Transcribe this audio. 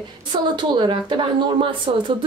Salata olarak da ben normal salata.